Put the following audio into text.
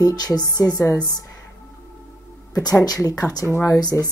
Features scissors, potentially cutting roses.